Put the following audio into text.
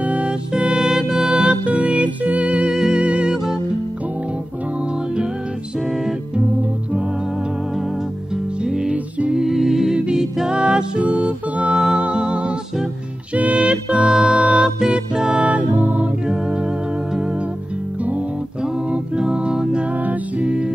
Ses meurtrissures, comprends-le, c'est pour toi. J'ai subi ta souffrance, j'ai porté ta langueur, contemplant.